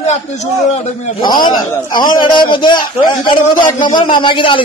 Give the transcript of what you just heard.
এহন এর মধ্যে 1 নম্বর নাম রাখি আলী।